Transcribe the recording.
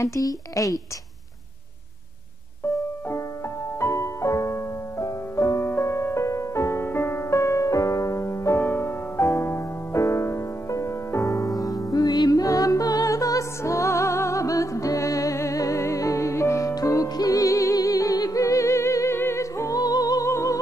28. Remember the Sabbath day to keep it holy.